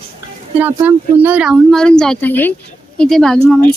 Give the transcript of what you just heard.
तर आपण पुन्हा राऊंड मारून जात आहे. इथे बालूमामा.